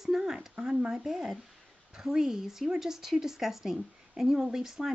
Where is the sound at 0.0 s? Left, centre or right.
Centre.